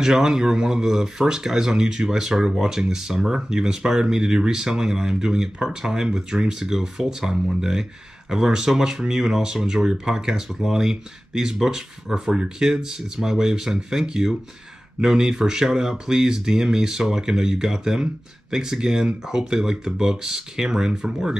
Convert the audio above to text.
John, you were one of the first guys on YouTube I started watching this summer. You've inspired me to do reselling, and I am doing it part-time with dreams to go full-time one day. I've learned so much from you and also enjoy your podcast with Lonnie. These books are for your kids. It's my way of saying thank you. No need for a shout out. Please DM me so I can know you got them. Thanks again. Hope they like the books. Cameron from Oregon.